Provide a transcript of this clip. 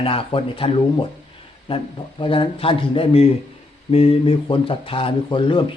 นาคตนี่ท่านรู้หมด นั่นเพราะฉะนั้นท่านถึงได้ มีคนศรัทธามีคนเลื่อม